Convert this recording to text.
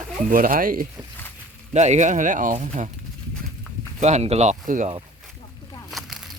บ่ได้ ได้คือกันหั้นแหละ เอา ก็หันก็ล็อกคือเก่า ล็อกคือเก่า